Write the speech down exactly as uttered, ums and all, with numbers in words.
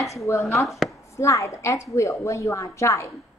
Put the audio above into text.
It will not slide at will when you are drying.